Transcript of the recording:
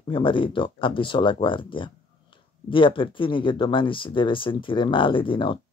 Mio marito avvisò la guardia. Dì a Pertini che domani si deve sentire male di notte.